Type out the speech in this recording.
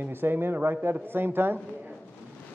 Can you say amen and write that at the same time?